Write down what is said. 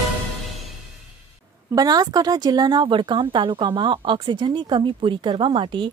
બનાસકાંઠા જિલ્લાના વડગામ તાલુકામાં ઓક્સિજનની કમી પૂરી કરવા માટે.